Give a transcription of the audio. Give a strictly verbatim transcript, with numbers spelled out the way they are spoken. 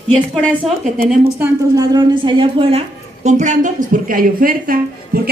Y es por eso que tenemos tantos ladrones allá afuera comprando, pues porque hay oferta, porque